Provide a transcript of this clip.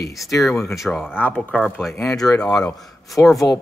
Steering wheel control, Apple CarPlay, Android Auto, 4-volt.